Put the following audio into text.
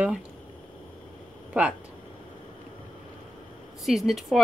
Pot. Season it for